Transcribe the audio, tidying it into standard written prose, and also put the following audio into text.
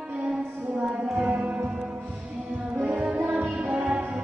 So I go, and I will not be back.